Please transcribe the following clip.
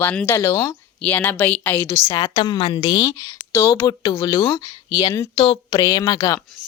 100లో 85% మంది తోబుట్టువులు ఎంతో ప్రేమగా.